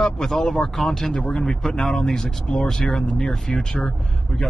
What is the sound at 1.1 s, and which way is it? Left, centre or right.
Speech, centre.